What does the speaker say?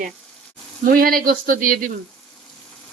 মুই হানে গোস্ত দিয়ে দিম।